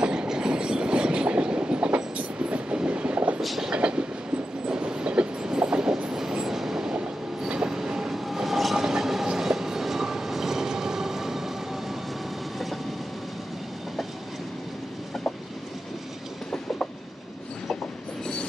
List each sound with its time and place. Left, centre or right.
0.0 s train: right
3.4 s train: centre
3.7 s train: right
6.1 s train: centre
8.1 s train: centre
18.2 s train: left